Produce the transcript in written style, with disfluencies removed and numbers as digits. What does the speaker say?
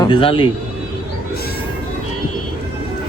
জালি।